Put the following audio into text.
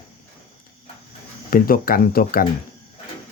เป็นตัวกัน ตัวกัน